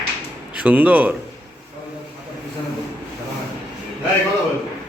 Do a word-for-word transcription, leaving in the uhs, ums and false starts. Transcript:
সুন্দর। হ্যাঁ, কথা বলবো।